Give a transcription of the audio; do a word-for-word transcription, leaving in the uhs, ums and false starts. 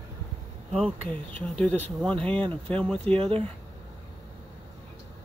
Okay, trying to do this with one hand and film with the other.